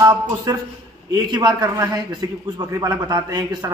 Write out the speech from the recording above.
आपको सिर्फ एक ही बार करना है। जैसे कि कुछ बकरी पालक बताते हैं कि सर।